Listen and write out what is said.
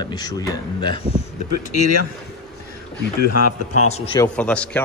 Let me show you in the boot area. We do have the parcel shelf for this car.